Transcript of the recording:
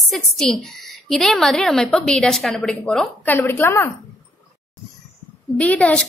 16. இதே மாதிரி நம்ம இப்போ B dash கண்டுபிடிக்க போகிறோம். கண்டுபிடிக்கலாமா? B dash.